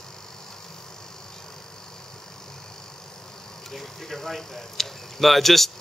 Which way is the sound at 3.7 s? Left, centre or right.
Centre.